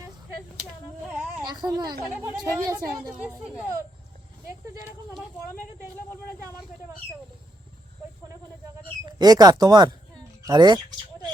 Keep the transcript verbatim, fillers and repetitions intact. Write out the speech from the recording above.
এখন ছবি আছে আমাদের মোবাইলে। দেখতে যেরকম আমার বড় মেয়েকে দেখলে বলবো না যে আমার পেটে বাচ্চা বলে, ওই ফোনে ফোনে যোগাযোগ করে। এ কার তোমার? আরে।